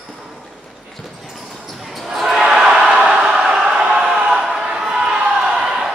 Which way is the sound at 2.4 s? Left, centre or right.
Centre.